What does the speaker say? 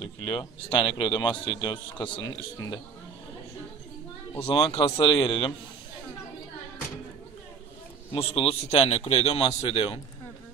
Dökülüyor. Sternocleidomastoideus kasının üstünde. O zaman kaslara gelelim. Musculus sternocleidomastoideum.